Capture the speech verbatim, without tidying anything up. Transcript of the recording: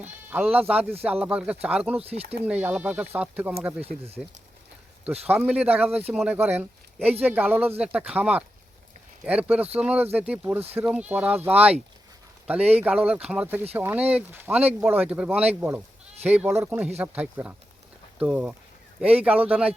আল্লাহ যা দিছে, আল্লাহ পাকের কাছে চার কোনো সিস্টেম নেই, আল্লাহ পাকের চার থেকে আমাকে বেশি দিছে। তো সব মিলিয়ে দেখা যাচ্ছে, মনে করেন এই যে গাড়লের যে একটা খামার, এর পেছনে যদি পরিশ্রম করা যায় তাহলে এই গাড়লের খামার থেকে সে অনেক অনেক বড় হতে পারবে, অনেক বড়। সেই বড়র কোনো হিসাব থাকবে না। তো এই গাড়ল ধানায়।